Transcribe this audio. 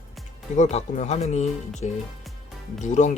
이걸 바꾸면 화면이 이제 누런.